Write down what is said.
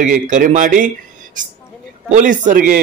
ಕರೆ ಮಾಡಿ ಪೊಲೀಸರಿಗೆ.